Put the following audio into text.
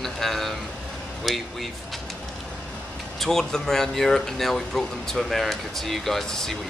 We've toured them around Europe, and now we've brought them to America to you guys to see what